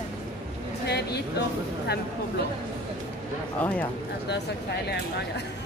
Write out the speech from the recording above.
Tre hvit og fem på blå. Å ja. Ja, det har jeg sagt feil i hele dag.